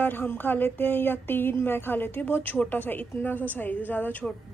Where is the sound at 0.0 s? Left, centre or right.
Centre.